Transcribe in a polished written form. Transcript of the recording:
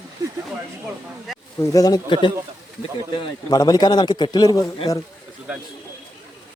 ഇതേതാണ് കെട്ട്? വടംവലിക്കാനാണ് എനിക്ക് കെട്ടിലൊരു വേറെ.